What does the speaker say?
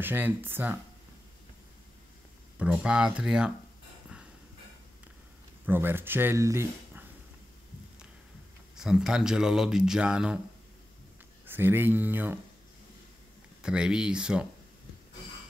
Piacenza, Pro Patria, Pro Vercelli, Sant'Angelo Lodigiano, Seregno, Treviso.